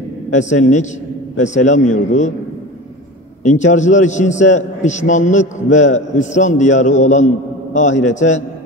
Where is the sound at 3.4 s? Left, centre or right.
Left.